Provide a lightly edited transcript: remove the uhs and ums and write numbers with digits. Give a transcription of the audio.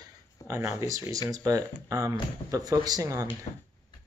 On obvious reasons, but focusing on.